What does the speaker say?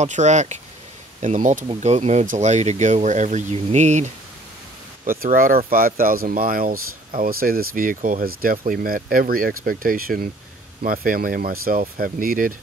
Track, and the multiple goat modes allow you to go wherever you need. But throughout our 5,000 miles, I will say this vehicle has definitely met every expectation my family and myself have needed.